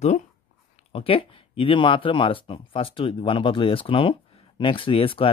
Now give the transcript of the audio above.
Okay, ఇది మాత్రం మారుస్తున్నాం. First ఇది 1 బదులు చేసుకున్నాము, నెక్స్ట్ ఏ స్క్వేర్.